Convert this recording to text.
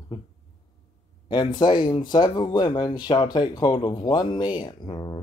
And saying, 7 women shall take hold of one man.